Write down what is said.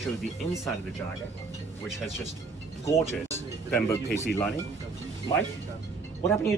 Show the inside of the jacket, which has just gorgeous Bemberg paisley lining. Mike, what happened to your